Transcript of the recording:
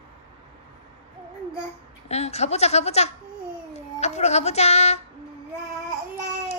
응, 가보자, 가보자. 앞으로 가보자.